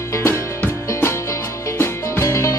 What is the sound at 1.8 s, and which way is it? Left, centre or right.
Music, left.